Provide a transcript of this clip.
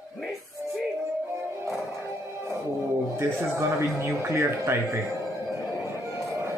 Oh, this is gonna be nuclear typing.